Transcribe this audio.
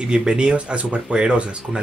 Y bienvenidos a Superpoderosas con.